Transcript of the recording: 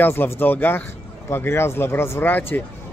В долгах, погрязла в разврате.